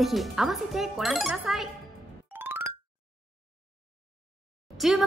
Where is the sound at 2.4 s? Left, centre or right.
Centre.